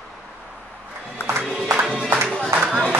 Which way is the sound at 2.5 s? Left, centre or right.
Centre.